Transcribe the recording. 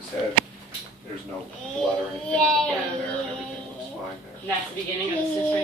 His head. There's no blood or anything in the brain there, and everything looks fine there. And that's the beginning of the cyst.